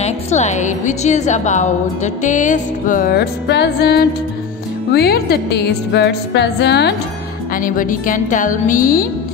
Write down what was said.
Next slide, which is about the taste buds present. Where the taste buds present? Anybody can tell me?